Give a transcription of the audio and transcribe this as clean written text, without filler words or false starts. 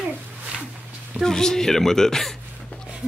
You just hit him with it.